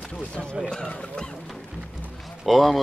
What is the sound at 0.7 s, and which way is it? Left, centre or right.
Speech, centre.